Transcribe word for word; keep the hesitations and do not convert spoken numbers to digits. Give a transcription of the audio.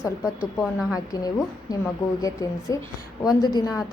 ಸ್ವಲ್ಪ ತುಪ್ಪವನ್ನು ಹಾಕಿ ನೀವು ನಿಮ್ಮ ಮಗುವಿಗೆ ತಿನ್ನಿಸಿ. ಒಂದು ದಿನ.